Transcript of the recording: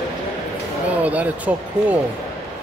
Oh, that is so cool.